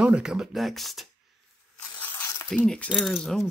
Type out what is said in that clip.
Coming up next. Phoenix, Arizona.